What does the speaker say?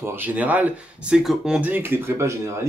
Générale, c'est qu'on dit que les prépas généralistes